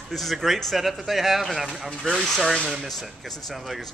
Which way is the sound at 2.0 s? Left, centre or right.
Centre.